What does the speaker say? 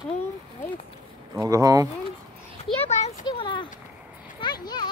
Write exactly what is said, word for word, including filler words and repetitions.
Home, please. Wanna go home? Yeah, but I still wanna. Not yet.